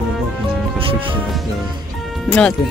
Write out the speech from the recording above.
Not.